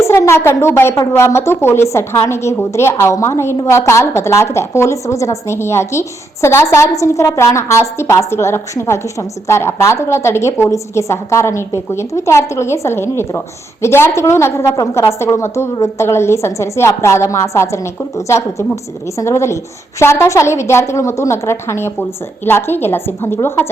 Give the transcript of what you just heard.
ಪೊಲೀಸರನ್ನ ಕಂಡು ಭಯಪಡುವ ಮತ್ತು ಪೊಲೀಸ್ ಠಾಣೆಗೆ ಹೋದರೆ ಅವಮಾನ ಎನ್ನುವ ಕಾಲ ಬದಲಾಗಿದೆ. ಪೊಲೀಸರು ಜನಸ್ನೇಹಿಯಾಗಿ ಸದಾ ಸಾರ್ವಜನಿಕರ ಪ್ರಾಣ, ಆಸ್ತಿ ಪಾಸ್ತಿಗಳ ರಕ್ಷಣೆಗಾಗಿ ಶ್ರಮಿಸುತ್ತಾರೆ. ಅಪರಾಧಗಳ ತಡೆಗೆ ಪೊಲೀಸರಿಗೆ ಸಹಕಾರ ನೀಡಬೇಕು ಎಂದು ವಿದ್ಯಾರ್ಥಿಗಳಿಗೆ ಸಲಹೆ ನೀಡಿದರು. ವಿದ್ಯಾರ್ಥಿಗಳು ನಗರದ ಪ್ರಮುಖ ರಸ್ತೆಗಳು ಮತ್ತು ವೃತ್ತಗಳಲ್ಲಿ ಸಂಚರಿಸಿ ಅಪರಾಧ ಮಾಸಾಚರಣೆ ಕುರಿತು ಜಾಗೃತಿ ಮೂಡಿಸಿದರು. ಈ ಸಂದರ್ಭದಲ್ಲಿ ಶಾರದಾ ಶಾಲೆಯ ವಿದ್ಯಾರ್ಥಿಗಳು ಮತ್ತು ನಗರ ಠಾಣೆಯ ಪೊಲೀಸ್ ಇಲಾಖೆಯ ಎಲ್ಲ ಸಿಬ್ಬಂದಿಗಳು ಹಾಜರಿದ್ದರು.